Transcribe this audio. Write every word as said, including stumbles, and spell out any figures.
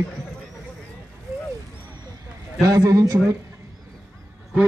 Тя е за един човек, който